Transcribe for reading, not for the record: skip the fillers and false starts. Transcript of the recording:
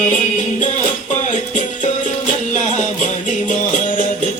മഞ്ഞപ്പാട്ടിട്ടൊരു നല്ല മണിമാറത്.